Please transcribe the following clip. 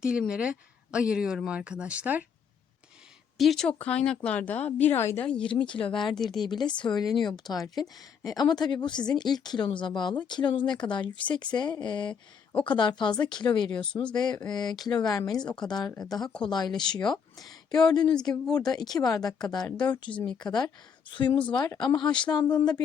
Dilimlere ayırıyorum arkadaşlar. Birçok kaynaklarda bir ayda 20 kilo verdirdiği bile söyleniyor bu tarifin. Ama tabii bu sizin ilk kilonuza bağlı. Kilonuz ne kadar yüksekse o kadar fazla kilo veriyorsunuz ve kilo vermeniz o kadar daha kolaylaşıyor. Gördüğünüz gibi burada 2 bardak kadar, 400 ml kadar suyumuz var. Ama haşlandığında